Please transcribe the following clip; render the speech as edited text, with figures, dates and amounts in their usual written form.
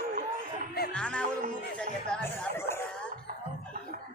நானாவது மூக்கு சளியை தானே சாப்பிடுறேன்.